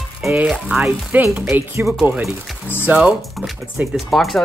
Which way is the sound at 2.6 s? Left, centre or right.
Left.